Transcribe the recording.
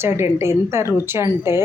అంటే ఎంత రుచి అంటే.